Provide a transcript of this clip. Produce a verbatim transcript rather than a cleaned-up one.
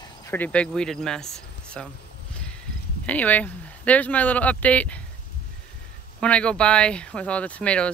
Pretty big weeded mess. So anyway, there's my little update. When I go by with all the tomatoes.